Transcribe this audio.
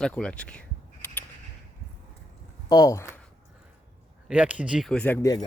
Kuleczki. O! Jaki dzikus, jak biega.